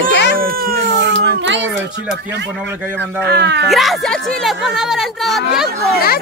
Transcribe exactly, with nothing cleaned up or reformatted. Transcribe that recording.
Chile no, no entró lo de Chile a tiempo, no, porque había mandado un... Gracias, Chile, por no haber entrado a tiempo.